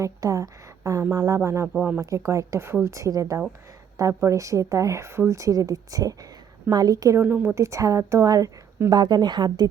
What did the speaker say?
একটা মালা বানাবো, আমাকে কয়েকটা ফুল ছিঁড়ে দাও। তারপরে সে তার ফুল ছিঁড়ে দিচ্ছে। মালিকের অনুমতি ছাড়া তো আর বাগানে হাত দিতে।